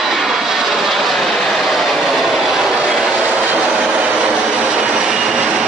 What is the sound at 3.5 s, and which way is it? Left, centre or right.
Vehicle, centre.